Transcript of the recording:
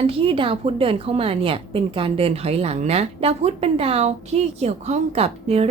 ที่ดาวพุธเดินเข้ามาเนี่ยเป็นการเดินถอยหลังนะ ดาวพุธเป็นดาวที่เกี่ยวข้องกับใน